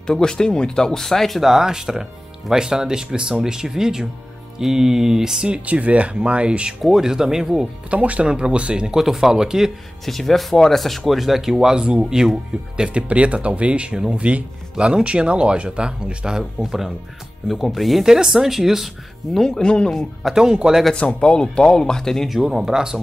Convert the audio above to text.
Então eu gostei muito, tá? O site da Aastra vai estar na descrição deste vídeo. E se tiver mais cores, eu também vou estar mostrando para vocês, né? Enquanto eu falo aqui, se tiver fora essas cores daqui, o azul e o deve ter preta talvez, eu não vi. Lá não tinha na loja, tá? Onde eu estava comprando, quando eu comprei. E é interessante isso. Não, até um colega de São Paulo, Paulo Martelinho de Ouro, um abraço.